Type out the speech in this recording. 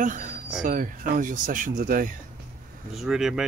So, how was your session today? It was really amazing.